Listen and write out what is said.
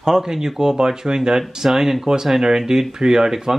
How can you go about showing that sine and cosine are indeed periodic functions?